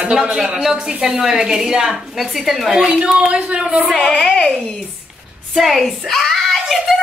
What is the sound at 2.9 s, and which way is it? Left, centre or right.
Speech, right.